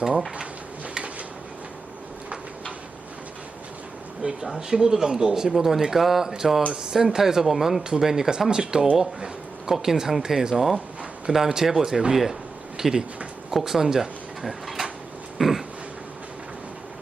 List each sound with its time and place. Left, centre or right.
4.2 s speech: centre
7.9 s speech: centre
15.4 s a sound: centre